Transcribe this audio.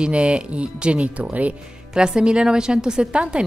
I genitori. Classe 1970,